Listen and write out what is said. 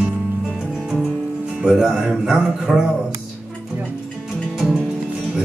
But I am not cross.